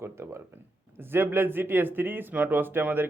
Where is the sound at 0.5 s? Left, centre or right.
Right.